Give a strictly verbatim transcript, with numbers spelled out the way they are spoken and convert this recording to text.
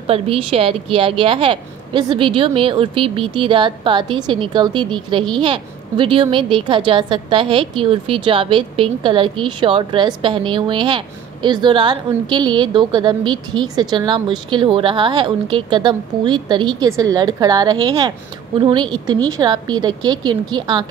पर भी शेयर किया गया है। इस वीडियो में उर्फी बीती रात पार्टी से निकलती दिख रही हैं। वीडियो में देखा जा सकता है कि उर्फी जावेद पिंक कलर की शॉर्ट ड्रेस पहने हुए हैं। इस दौरान उनके लिए दो कदम भी ठीक से चलना मुश्किल हो रहा है। उनके कदम पूरी तरीके से लड़खड़ा रहे हैं। उन्होंने इतनी शराब पी रखी है कि उनकी आंखें।